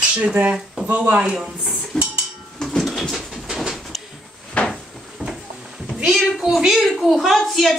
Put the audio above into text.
Szybę, wołając. Wilku, wilku, chodź.